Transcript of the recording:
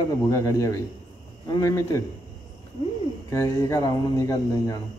तो ભૂકા કાઢી આવી અનલિમિટેડ કે એકાર આવણું નિકાલ લઈને જાણું.